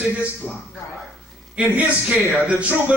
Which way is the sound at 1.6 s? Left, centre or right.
Right.